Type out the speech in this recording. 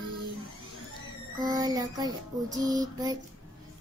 Qala qad ujibat.